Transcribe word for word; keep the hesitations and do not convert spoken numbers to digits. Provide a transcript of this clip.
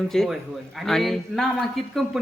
तुमची. होय होय आणि आणि- नामांकित कंपनी.